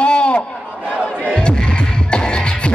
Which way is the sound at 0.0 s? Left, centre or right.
Left.